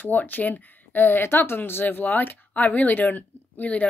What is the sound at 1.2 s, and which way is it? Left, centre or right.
Speech, left.